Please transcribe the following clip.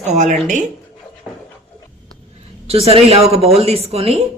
కోవాలండి. చూసారా, ఇలా ఒక బౌల్ తీసుకొని.